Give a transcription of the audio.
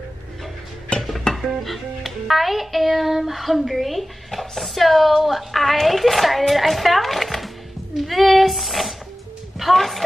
I am hungry, so I decided I found this pasta.